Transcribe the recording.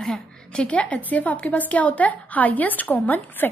हैं, ठीक है। HCF आपके पास क्या होता है, highest common factor.